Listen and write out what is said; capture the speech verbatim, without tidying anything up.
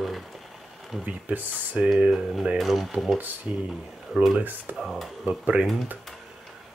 Výpisy nejenom pomocí llist a lprint.